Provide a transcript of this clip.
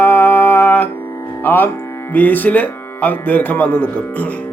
ആ വീശില് ആ ദീർഘം വന്ന് നിൽക്കും.